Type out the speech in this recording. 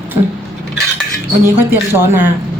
วันนี้ค่อยเตรียมช้อนมา